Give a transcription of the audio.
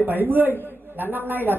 70 là năm nay là.